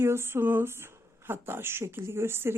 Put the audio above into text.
Biliyorsunuz. Hatta şu şekilde göstereyim.